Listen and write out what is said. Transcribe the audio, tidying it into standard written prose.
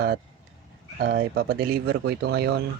At ipapadeliver ko ito ngayon.